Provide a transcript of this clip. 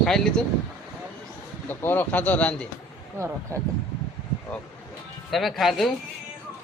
ખાઈ લીધું? તો પોરો ખાધો રાંધી? પોરો ખાધો. ઓકે. તમે ખાધું?